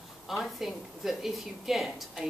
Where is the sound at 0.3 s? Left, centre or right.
Centre.